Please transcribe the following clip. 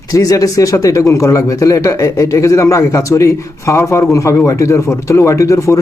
3 Z x এর সাথে এটা গুণ করা লাগবে। তাহলে এটাকে যদি আমরা আগে কাজ করি, পাওয়ার পাওয়ার গুণ হবে Y to the four. তাহলে Y to the four.